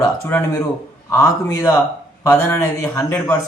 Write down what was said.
చూడండి మీరు ఆకు మీద పదన అనేది 100%